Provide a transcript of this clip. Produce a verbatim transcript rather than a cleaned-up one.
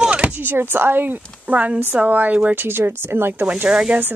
The t-shirts. I run, so I wear t-shirts in like the winter, I guess.